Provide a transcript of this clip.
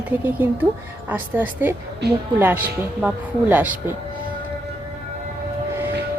থেকে কিন্তু আস্তে আস্তে মুকুল আসবে বা ফুল আসবে।